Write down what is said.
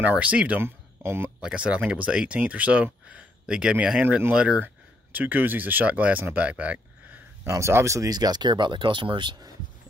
When I received them, on, like I said, I think it was the 18th or so, they gave me a handwritten letter, two koozies, a shot glass, and a backpack. So obviously these guys care about their customers.